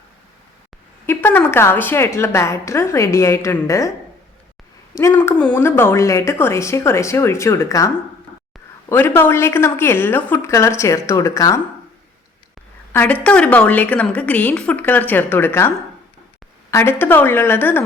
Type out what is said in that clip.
ഇപ്പം നമുക്ക് ആവശ്യമായിട്ടുള്ള ബാറ്റർ റെഡി ആയിട്ടുണ്ട്. ഇനി നമുക്ക് 3 ബൗളിലായിട്ട് കുറേശ്ശെ കുറേശ്ശെ ഒഴിച്ചു കൊടുക്കാം. ഒരു ബൗളിലേക്ക് നമുക്ക് yellow food colour ചേർത്ത് കൊടുക്കാം. അടുത്ത ഒരു ബൗളിലേക്ക് നമുക്ക് green food colour ചേർത്ത് കൊടുക്കാം. അടുത്ത ബൗളിലുള്ളത്.